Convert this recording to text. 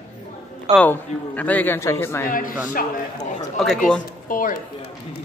Oh, I thought you were going to try to hit my phone. Okay, cool. 4th.